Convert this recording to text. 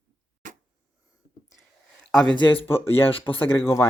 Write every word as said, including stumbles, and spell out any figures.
A więc ja już, po, ja już posegregowałem.